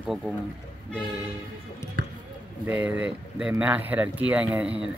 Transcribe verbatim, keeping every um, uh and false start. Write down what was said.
Poco de, de, de, de más jerarquía en el, en el,